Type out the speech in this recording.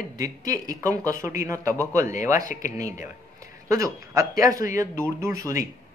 દ્વિતીય એકમ કસોટીનો તબક્કો લેવાશે કે નહીં લેવાય? તો જો અત્યાર સુધી દૂર દૂર સુધી.